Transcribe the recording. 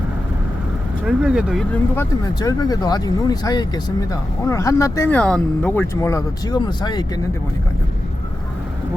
절벽에도 이 정도 같으면 절벽에도 아직 눈이 쌓여 있겠습니다. 오늘 한낮 되면 녹을지 몰라도 지금은 쌓여 있겠는데 보니까요.